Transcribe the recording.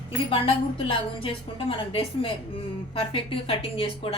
ఇది బండ గుర్తులాగా ఉంచేసుకుంటే మనం డ్రెస్ పర్ఫెక్ట్గా కటింగ్ చేసుకోవడానికి.